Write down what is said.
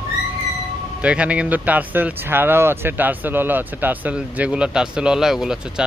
তো এখানে কিন্তু টার্সেল ছাড়াও আছে, টার্সেলওয়ালাও আছে। টার্সেল যেগুলো টার্সেলওয়ালা ওগুলো হচ্ছে